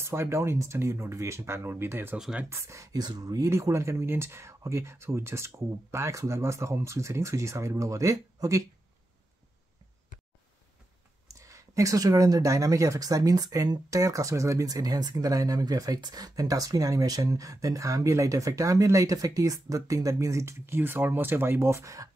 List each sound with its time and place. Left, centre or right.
0.0 s speech: right
2.5 s speech: right
3.4 s speech: right
11.2 s speech: right